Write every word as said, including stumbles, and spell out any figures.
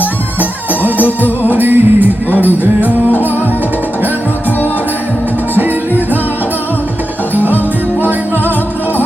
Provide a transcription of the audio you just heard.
তোরি গর্ভে আমায় কেন করে ছিলি ধারণ? আমি পাই না তো।